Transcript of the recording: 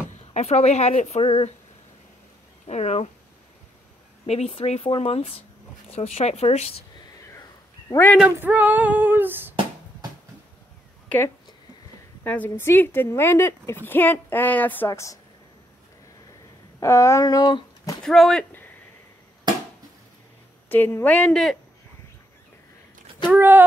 I've probably had it for, I don't know, maybe 3-4 months. So let's try it first. Random throws! Okay. As you can see, didn't land it. If you can't, that sucks. I don't know. Throw it. Didn't land it. Throw!